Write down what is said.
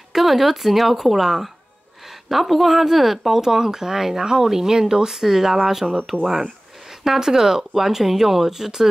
根本就是纸尿裤啦。然后不过它这个包装很可爱，然后里面都是拉拉熊的图案。那这个完全用了，就这。